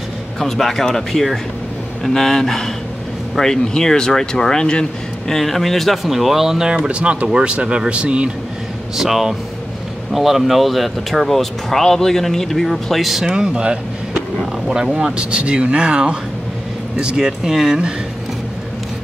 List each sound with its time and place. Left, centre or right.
0.4 s speech: centre
5.3 s speech: centre
6.9 s speech: right
8.9 s speech: centre